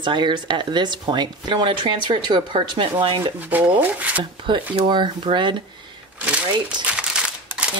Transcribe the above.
Desires at this point. You're going to want to transfer it to a parchment lined bowl. Put your bread right